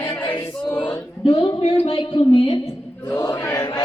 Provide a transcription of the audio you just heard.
Do hereby commit.